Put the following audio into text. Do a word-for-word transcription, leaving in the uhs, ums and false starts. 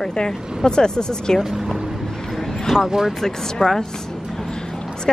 Right there. What's this? This is cute. Hogwarts Express. It's got